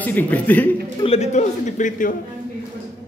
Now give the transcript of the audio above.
Sitting pretty. Tulad dito, sitting pretty oh.